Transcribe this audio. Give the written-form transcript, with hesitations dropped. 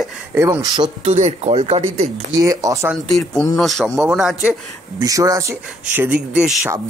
এবং শত্রুদের কলকাঠিতে গিয়ে অশান্তির পূর্ণ সম্ভাবনা আছে বৃষরাশি, সেদিক দিয়ে সাবধান।